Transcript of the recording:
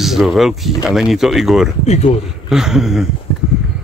To velký, a není to Igor. Igor.